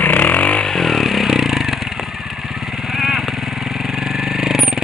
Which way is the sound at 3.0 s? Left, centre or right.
Centre.